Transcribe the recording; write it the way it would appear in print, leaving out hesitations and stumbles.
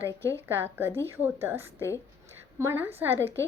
का कधी होत असते, मनासारखे.